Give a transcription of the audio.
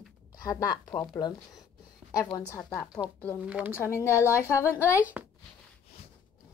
Had that problem. Everyone's had that problem one time in their life, haven't they?